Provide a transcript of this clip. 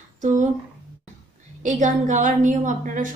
তো এই গান গাওয়ার নিয়ম আপনারা